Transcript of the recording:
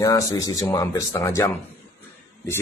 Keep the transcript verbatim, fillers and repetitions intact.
Selisih cuma hampir setengah jam. Di